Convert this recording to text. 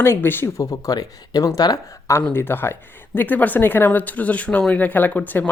অনেক বেশি উপভোগ করে এবং তারা আনন্দিত হয়। দেখতে পাচ্ছেন এখানে আমাদের ছোটো ছোটো সোনামণিরা খেলা করছে।